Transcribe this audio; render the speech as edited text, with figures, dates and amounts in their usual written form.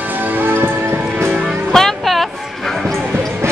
Clam Fest!